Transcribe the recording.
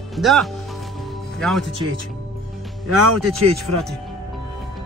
Da! Ia uite ce e aici. Ia uite ce e aici, frate.